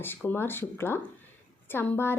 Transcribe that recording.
Kumar Shukla. Champaran.